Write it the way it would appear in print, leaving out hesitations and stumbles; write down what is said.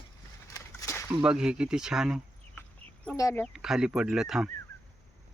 बघ, हे किती छान आहे. खाली पडलं, थांब.